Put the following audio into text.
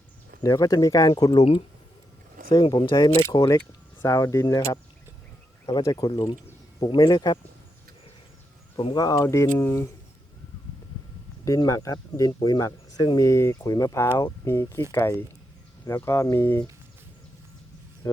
เดี๋ยวก็จะมีการขุดหลุม ซึ่งผมใช้แมคโครเล็กซาวดินนะครับ เราก็จะขุดหลุมปลูกไม่ลึกครับ ผมก็เอาดินหมักครับ ดินปุ๋ยหมัก ซึ่งมีขุยมะพร้าว มีขี้ไก่ แล้วก็มี